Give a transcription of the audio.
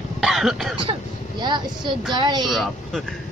Yeah, it's so dirty. Sarap.